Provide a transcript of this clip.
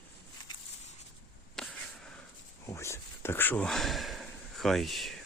Ось. Так що хай.